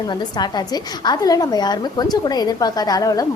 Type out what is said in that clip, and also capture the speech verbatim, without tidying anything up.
வந்து ஸ்டார்ட் ஆச்சு. அதில் நம்ம யாருமே கொஞ்சம் கூட எதிர்பார்க்காத அளவில்.